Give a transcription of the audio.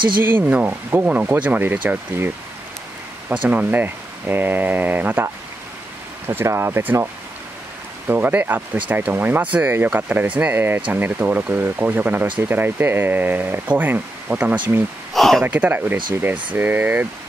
時インの午後の5時まで入れちゃうっていう場所なんで、またそちらは別の動画でアップしたいと思います。よかったらですね、チャンネル登録、高評価などしていただいて、後編お楽しみいただけたら嬉しいです。